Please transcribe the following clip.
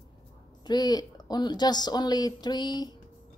Three, just only three.